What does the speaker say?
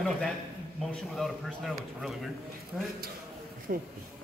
I know that motion without a person there looks really weird.